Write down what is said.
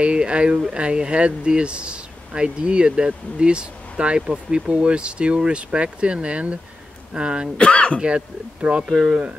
I had this idea that this type of people were still respected and get proper.